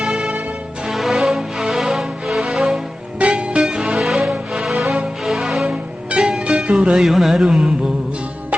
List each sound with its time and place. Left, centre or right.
0.0 s music: centre
0.9 s music: centre
3.2 s music: right
3.6 s music: centre
5.6 s music: centre
6.9 s mantra: centre